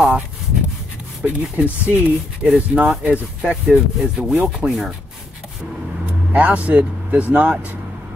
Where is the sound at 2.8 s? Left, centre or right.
Centre.